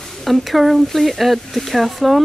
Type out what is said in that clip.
I'm currently at Decathlon.